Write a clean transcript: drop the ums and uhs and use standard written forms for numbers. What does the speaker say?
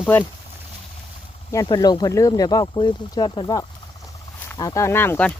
เพิ่น ย่านเพิ่นหลงเพิ่นลืม เดี๋ยวเว้าคุยชวนเพิ่นเว้า เอาเต้าน้ำก่อน